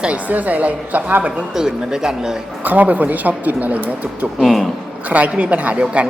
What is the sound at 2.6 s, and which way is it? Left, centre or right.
A woman's voice, right.